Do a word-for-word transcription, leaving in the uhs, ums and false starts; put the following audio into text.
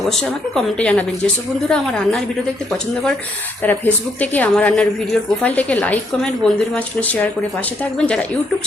অবশ্যই আমাকে কমেন্টে জানাবেন। যেসব বন্ধুরা আমার রান্নার ভিডিও দেখতে পছন্দ করেন, তারা ফেসবুক থেকে আমার রান্নার ভিডিওর প্রোফাইলটাকে লাইক, কমেন্ট, বন্ধুর মাঝখানে শেয়ার করে পাশে থাকবেন। যারা ইউটিউব।